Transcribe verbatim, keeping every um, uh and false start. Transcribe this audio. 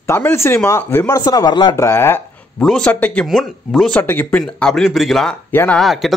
Tamil cinema விமர்சன வரலாற்றை blue சட்டைக்கு முன், ப்ளூ சட்டைக்கு பின் அப்படின்னு பிரிக்கலாம். ஏன்னா கிட்ட.